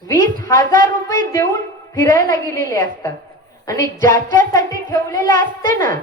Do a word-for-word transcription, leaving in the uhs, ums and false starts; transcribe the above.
वीस हजार रुपये देऊन फिरायला गेलेले असतात आणि ज्याच्यासाठी ठेवलेलं असते ना.